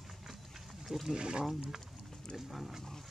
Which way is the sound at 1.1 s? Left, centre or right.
Right.